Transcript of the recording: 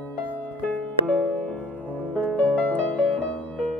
(no speech)